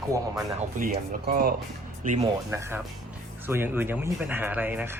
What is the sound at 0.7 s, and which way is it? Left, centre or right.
Speech, right.